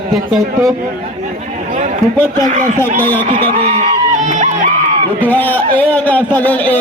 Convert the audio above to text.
ते कौतुक. खूपच चांगला सामना या ठिकाणी. उधवा ए आणि आसागड ए.